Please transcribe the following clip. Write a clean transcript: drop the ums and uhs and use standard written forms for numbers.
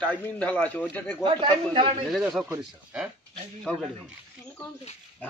Timing ঢালা আছে ওইটাতে গর্তটা করে সব খরিস। হ্যাঁ, সব কেটে।